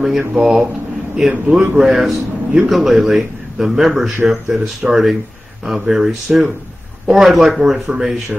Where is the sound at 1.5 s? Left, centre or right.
Centre.